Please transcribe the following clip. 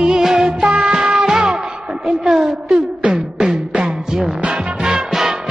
Estarás contento tú, contenta yo.